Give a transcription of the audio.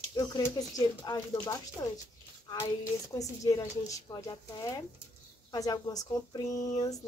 Eu creio que esse dinheiro ajudou bastante. Aí, com esse dinheiro a gente pode até fazer algumas comprinhas.